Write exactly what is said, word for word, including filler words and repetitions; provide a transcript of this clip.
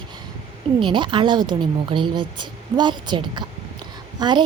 ഇങ്ങനെ അളവ് തുണി മുകളിൽ വെച്ച് വരച്ചെടുക്കാം. അര.